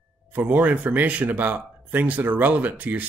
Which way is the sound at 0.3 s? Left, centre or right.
Right.